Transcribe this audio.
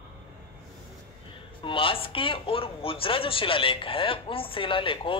मास्की और गुजरा जो शिलालेख है उन शिलालेखों